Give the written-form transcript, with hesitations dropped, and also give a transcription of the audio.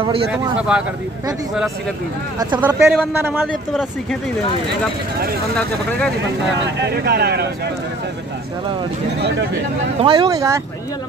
बढ़िया। तुम्हारा कर दी 35 रस्सी लग गई। अच्छा मतलब पहले बंदा ने मार लिया तो रस्सी खींच ही देंगे। बंदा से पकड़ेगा नहीं बंदा। चलो बढ़िया। तुम्हारी हो गई गाय?